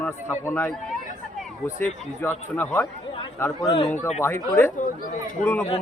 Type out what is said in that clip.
স্থাপনায় বসে পুজো অর্চনা হয়, তারপরে নৌকা বাহির করে পুরনো।